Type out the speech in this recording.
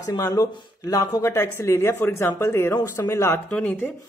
मान लो लाखों का टैक्स ले लिया, फॉर एग्जाम्पल दे रहा हूं, उस समय लाख तो नहीं थे।